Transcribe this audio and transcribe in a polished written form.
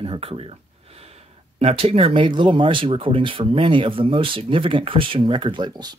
In her career. Now, Tigner made Little Marcy recordings for many of the most significant Christian record labels.